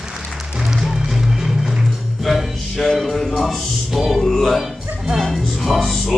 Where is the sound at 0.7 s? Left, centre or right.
Centre.